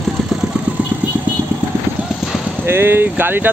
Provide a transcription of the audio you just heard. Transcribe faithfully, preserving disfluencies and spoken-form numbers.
এই গাড়িটা।